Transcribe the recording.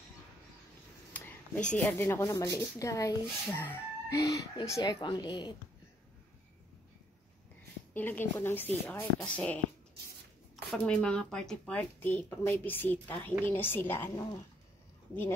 May CR din ako na maliit, guys. Yung CR ko ang liit. Nilagyan ko ng CR kasi pag may mga party-party, pag may bisita, hindi na sila ano, hindi na